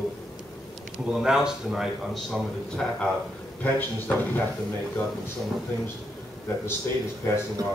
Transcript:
Will announce tonight on some of the pensions that we have to make up and some of the things that the state is passing on.